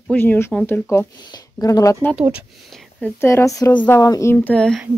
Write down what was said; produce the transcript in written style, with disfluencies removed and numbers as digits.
Później już mam tylko granulat natłucz. Teraz rozdałam im te